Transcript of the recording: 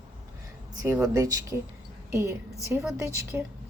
Ці водички і ці водички.